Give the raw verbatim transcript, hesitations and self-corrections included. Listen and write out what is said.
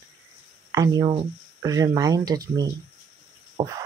And you reminded me of.